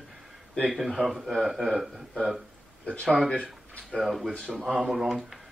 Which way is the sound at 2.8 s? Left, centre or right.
Left.